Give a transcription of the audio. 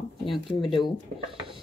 V nějakém videu.